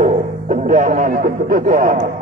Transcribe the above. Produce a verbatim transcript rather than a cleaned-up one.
Tendangan ke depan.